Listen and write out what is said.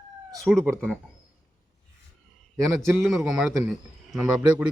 சூடுபடுத்தணும். ஏன்னா ஜில்லுன்னு இருக்கும் மழை தண்ணி, நம்ம அப்படியே குடி.